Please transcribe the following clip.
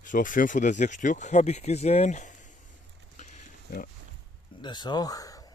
So 5 oder 6 Stück habe ich gesehen. Ja, das auch.